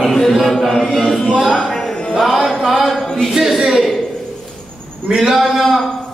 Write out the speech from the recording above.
हुआ तार तार पीछे से मिला ना।